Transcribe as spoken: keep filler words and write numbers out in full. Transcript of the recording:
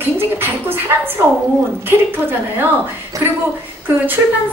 굉장히 밝고 사랑스러운 캐릭터잖아요. 그리고 그 출판.